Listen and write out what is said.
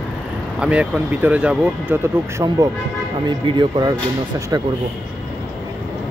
আমি এখন ভিতরে যাব, যতটুকু সম্ভব আমি ভিডিও করার জন্য চেষ্টা করব।